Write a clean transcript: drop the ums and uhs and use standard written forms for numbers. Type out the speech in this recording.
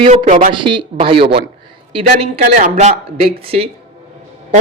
প্রিয় প্রবাসী ভাই বোন, ইদানিংকালে আমরা দেখছি।